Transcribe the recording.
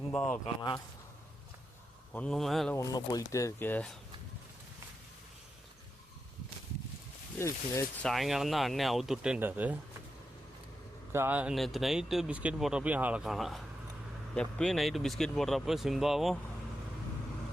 சிம்பாவை காணா. ஒன்று மேலே ஒன்று போயிட்டே இருக்கே. நேற்று சாயங்காலம் தான் அண்ணன் அவுத்து விட்டேன்டாரு. நேற்று நைட்டு பிஸ்கெட் போடுறப்பையும் ஆளை காணோம். எப்பயும் நைட்டு பிஸ்கெட் போடுறப்ப சிம்பாவும்.